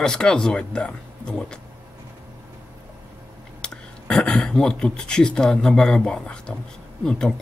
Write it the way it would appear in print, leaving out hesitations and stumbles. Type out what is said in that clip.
Рассказывать, да, вот. Вот тут чисто на барабанах там, ну там.